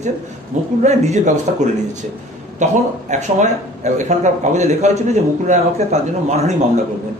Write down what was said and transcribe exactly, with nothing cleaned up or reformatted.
মুকুল রায় নিজের ব্যবস্থা করে নিয়েছে। তখন একসময় এখানকার কাগজে লেখা হয়েছিল যে মুকুল রায় আমাকে তার জন্য মানহানি মামলা করবেন।